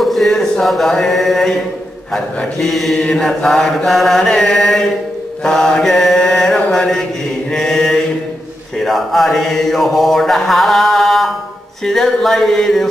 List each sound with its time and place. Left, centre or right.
0.0 s a sound: centre
2.1 s mantra: centre
3.0 s chant: centre
8.7 s mantra: centre